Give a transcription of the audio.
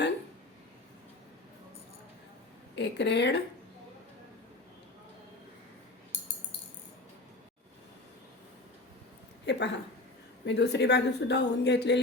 एक रेड. हे पहा, मी दुसरी बाजूसुद्धा होऊन घेतलेली.